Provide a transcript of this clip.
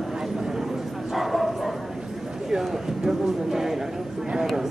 Yeah, give them the name. I hope they're better.